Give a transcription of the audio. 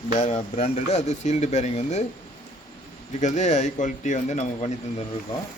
Branded, அது sealed bearing வந்து இருக்கிறது ஹை குவாலிட்டி வந்து நம்ம பண்ணி தந்துருக்கோம்.